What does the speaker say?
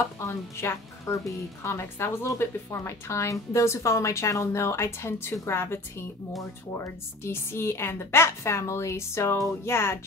Up on Jack Kirby comics. That was a little bit before my time. Those who follow my channel know I tend to gravitate more towards DC and the Bat Family. So yeah,